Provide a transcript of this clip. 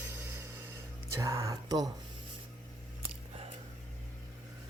자, 또.